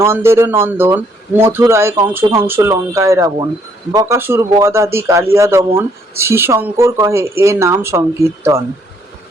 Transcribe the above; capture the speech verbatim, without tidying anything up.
নন্দের নন্দন, মথুরায় কংসধ্বংস লঙ্কায় রাবণ, বকাসুর বধ আদি কালিয়া দমন, শ্রীশঙ্কর কহে এ নাম সংকীর্তন।